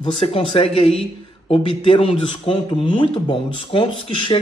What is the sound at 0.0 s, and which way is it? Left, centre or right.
Speech, centre.